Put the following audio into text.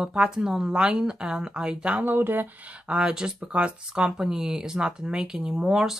Pattern online and I downloaded it just because this company is not in make anymore.